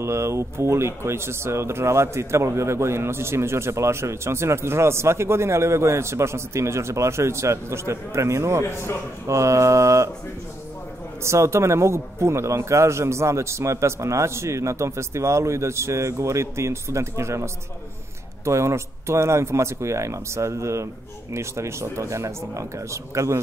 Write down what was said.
U Puli koji će se održavati, trebalo bi ove godine, nosit će ime Đorđe Balaševića. On se inače održava svake godine, ali ove godine će baš nositi ime Đorđe Balaševića, zato što je preminuo. Sad o tome ne mogu puno da vam kažem, znam da će se moja pesma naći na tom festivalu i da će govoriti studenti književnosti. To je ona informacija koju ja imam sad, ništa više od toga ne znam da vam kažem. Kad budem